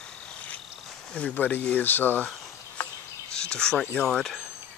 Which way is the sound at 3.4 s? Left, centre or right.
Centre.